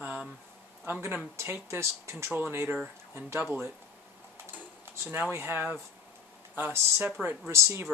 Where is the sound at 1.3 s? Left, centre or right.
Right.